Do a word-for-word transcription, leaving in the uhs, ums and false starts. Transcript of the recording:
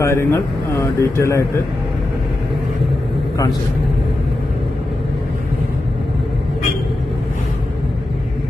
കാര്യങ്ങൾ ഡീറ്റെയിൽ ആയിട്ട് കാണിച്ചു തരാം.